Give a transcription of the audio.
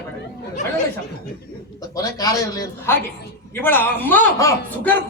ಒಳ್ಳೊಳ್ಳೆ ಶಬ್ದ. ಕೊನೆ ಕಾರ ಇರಲಿ ಅಂತ. ಹಾಗೆ ಇವಳ ಅಮ್ಮ ಸುಗರ್ಭ.